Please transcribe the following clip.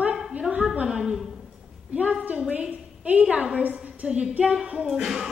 What? You don't have one on you. You have to wait 8 hours till you get home.